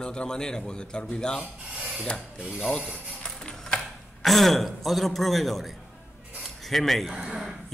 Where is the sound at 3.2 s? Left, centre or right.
Centre.